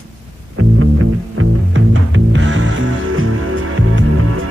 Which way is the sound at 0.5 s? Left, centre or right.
Right.